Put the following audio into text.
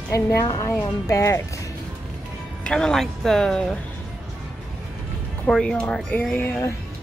And now I am back, kind of like the courtyard area.